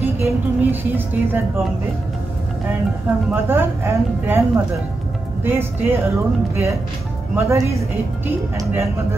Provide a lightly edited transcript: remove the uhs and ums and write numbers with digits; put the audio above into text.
She came to me, she stays at Bombay, and her mother and grandmother, they stay alone there. Mother is 80 and grandmother